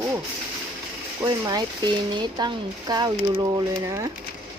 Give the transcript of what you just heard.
กล้วยไม้ปีนี้ตั้ง9 ยูโรเลยนะ